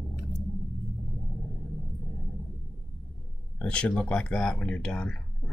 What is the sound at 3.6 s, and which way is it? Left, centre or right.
Speech, centre.